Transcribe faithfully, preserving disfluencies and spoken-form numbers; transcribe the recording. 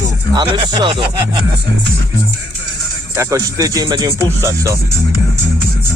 A my z przodu. Jakoś tydzień będziemy puszczać to.